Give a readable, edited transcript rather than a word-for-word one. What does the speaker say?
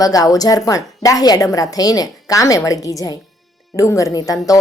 બગા ઓજાર પણ ડાહ્યા ડમરા થઈને કામે વળગી જાય. ડુંગરની તંતો.